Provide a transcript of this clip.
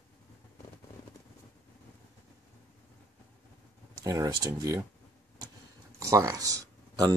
Interesting view. Class.